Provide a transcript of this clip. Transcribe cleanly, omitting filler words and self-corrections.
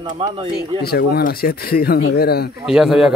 Y según a las 7 se iban a ver a... Y ya se había.